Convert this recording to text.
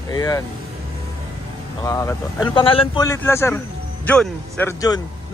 Ayan. Nakakatawa. Anong pangalan po ulit la, sir? Jun. Sir Jun.